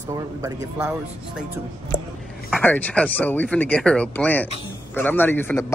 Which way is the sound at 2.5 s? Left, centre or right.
Centre.